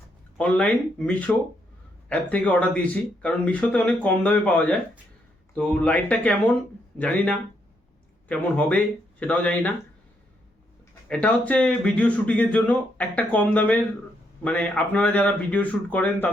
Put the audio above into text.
Online Meesho app থেকে order দিয়েছি, কারণ মিশোতে অনেক কম দামে পাওয়া যায়। তো লাইটটা কেমন জানি না, কেমন হবে সেটাও জানি না। এটা হচ্ছে ভিডিও শুটিংয়ের জন্য একটা কম দামের, মানে আপনারা যারা ভিডিও শ্যুট করেন।